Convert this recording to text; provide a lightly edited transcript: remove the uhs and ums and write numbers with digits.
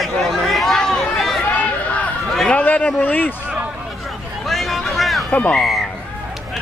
They're not letting him release. Come on.